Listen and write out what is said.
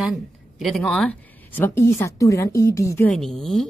Kita tengok ah. Sebab E1 dengan E3 ni.